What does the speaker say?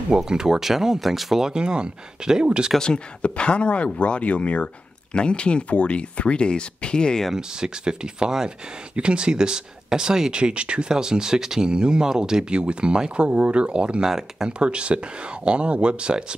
Welcome to our channel and thanks for logging on. Today we're discussing the Panerai Radiomir 1940 3 days PAM 655. You can see this SIHH 2016 new model debut with micro rotor automatic and purchase it on our websites.